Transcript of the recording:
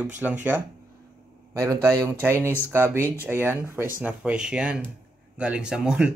Cubes lang siya. Mayroon tayong Chinese cabbage. Ayan, fresh na fresh yan. Galing sa mall.